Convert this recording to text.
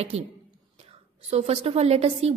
Packing. So first of all, let us see.